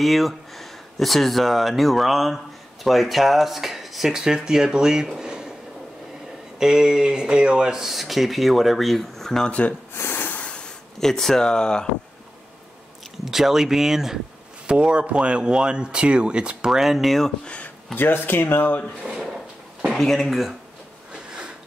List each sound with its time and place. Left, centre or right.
0.0 s speech: centre
6.6 s speech: centre
7.8 s speech: centre
9.5 s speech: left
9.9 s snort: left
10.3 s a sound: left
11.0 s speech: centre
13.2 s speech: centre
14.7 s speech: right; by 17.3 s centre
17.9 s speech: left
19.1 s drawer open or close: centre
19.9 s speech: centre